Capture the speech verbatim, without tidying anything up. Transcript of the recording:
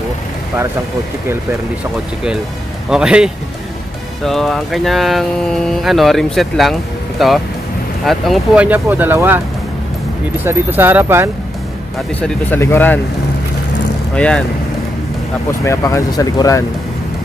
Para siyang kotse pero hindi siya kotse. Okay? So, ang kanyang ano, rim set lang ito. At ang upuan niya po dalawa. Isa dito sa harapan at isa dito sa likuran. Ayan. Tapos may apakan sa sa likuran.